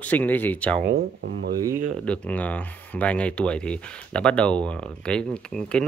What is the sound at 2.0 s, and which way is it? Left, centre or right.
Speech, centre.